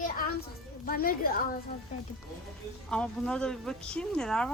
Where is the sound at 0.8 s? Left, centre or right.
Left.